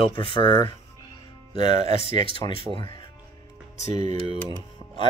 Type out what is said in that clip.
Prefer the SCX24 to, I